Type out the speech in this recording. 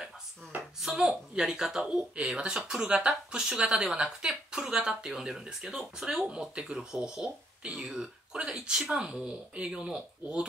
ます。そのやり方を、私はプル型、プッシュ型ではなくてプル型って呼んでるんですけど、それを持ってくる方法っていう、これが一番もう営業の王道。